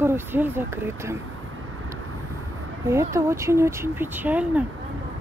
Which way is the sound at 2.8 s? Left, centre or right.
Centre.